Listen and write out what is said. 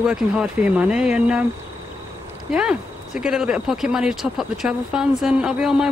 Working hard for your money, and yeah, to get a little bit of pocket money to top up the travel funds, and I'll be on my